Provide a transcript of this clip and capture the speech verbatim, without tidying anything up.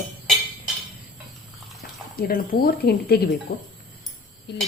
ಇದನ್ನು ಪೂರ್ತಿ ಹಿಂಡಿ ತೆಗಿಬೇಕು. ಇಲ್ಲಿ.